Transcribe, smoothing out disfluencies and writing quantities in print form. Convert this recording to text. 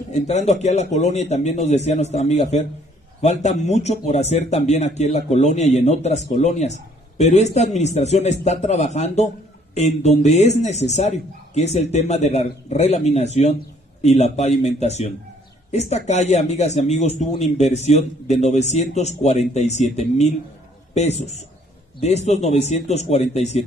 Entrando aquí a la colonia, y también nos decía nuestra amiga Fer, falta mucho por hacer también aquí en la colonia y en otras colonias, pero esta administración está trabajando en donde es necesario, que es el tema de la relaminación y la pavimentación. Esta calle, amigas y amigos, tuvo una inversión de 947,000 pesos. De estos 947